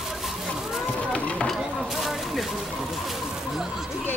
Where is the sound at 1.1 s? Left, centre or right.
Centre.